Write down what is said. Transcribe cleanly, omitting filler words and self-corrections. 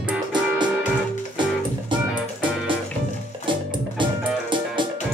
(no speech)